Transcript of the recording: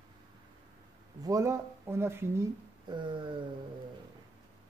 Voilà, on a fini.